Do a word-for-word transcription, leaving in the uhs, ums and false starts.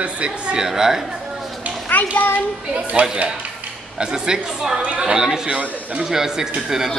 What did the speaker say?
A six here, right? I'm done. What's that? That's a six? Well, let me show you, let me show you a six to turn into.